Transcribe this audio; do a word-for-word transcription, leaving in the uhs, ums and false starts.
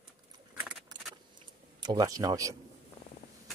Oh, that's nice.